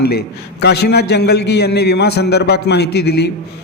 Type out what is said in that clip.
काशीनाथ जंगलगी यांनी विमा संदर्भात माहिती दिली.